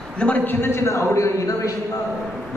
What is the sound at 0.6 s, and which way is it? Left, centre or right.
A man's voice, left.